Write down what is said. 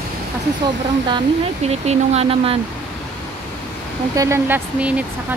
Kasi sobrang dami. Ay, Pilipino nga naman. Kung kailan last minute saka